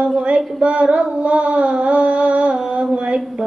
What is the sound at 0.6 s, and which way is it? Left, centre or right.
Child singing, right.